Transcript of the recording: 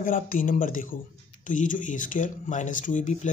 अगर आप 3 नंबर देखो तो ये जो a square minus 2ab plus।